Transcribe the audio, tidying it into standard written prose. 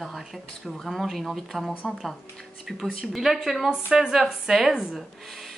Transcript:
La raclette, parce que vraiment j'ai une envie de femme enceinte là, c'est plus possible. Il est actuellement 16h16.